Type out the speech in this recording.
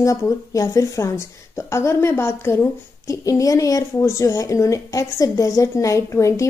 Singapore या फिर France. तो अगर मैं बात करूं कि Indian air force जो है इन्होंने x desert night 20।